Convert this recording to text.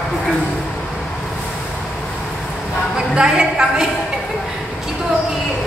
Mag-diet kami. Keto.